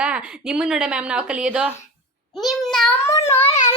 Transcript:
ನಿಮ್ಮನ್ನ ನೋಡ ಮ್ಯಾಮ್ ನಾವು ಕಲಿಯೋದು. ನಿಮ್ ನಮ್ಮ.